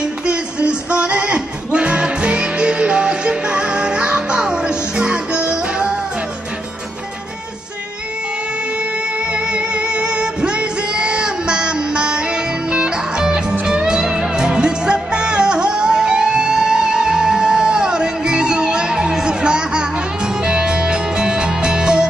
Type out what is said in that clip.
This is funny. Well, I think you lost your mind. I bought a shotgun. Fantasy plays in my mind. Lifts up my heart and gives the wings to fly. Oh.